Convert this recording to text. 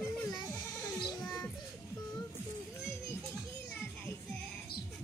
কি লাগাইছে?